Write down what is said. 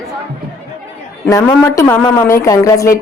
நம்ம மட்டும் மாமா மாமியை கங்க்ராச்சுலேட்.